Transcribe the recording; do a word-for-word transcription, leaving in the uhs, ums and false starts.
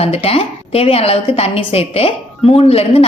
வந்துட்டேன். தேவையான அளவுக்கு தண்ணி சேர்த்து மூணுல இருந்து.